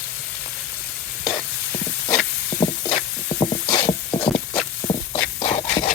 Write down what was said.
(no speech)